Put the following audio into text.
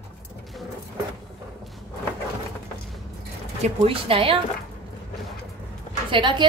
이제 보이시나요? 제가